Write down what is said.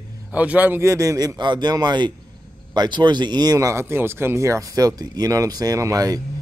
I was driving good. Then I'm like towards the end, when I think I was coming here, I felt it. You know what I'm saying? I'm like,